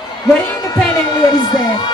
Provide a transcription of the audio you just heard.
Very independent ladies there.